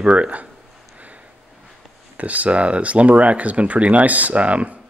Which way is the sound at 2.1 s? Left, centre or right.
Right.